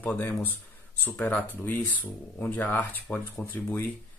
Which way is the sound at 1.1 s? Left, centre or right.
Left.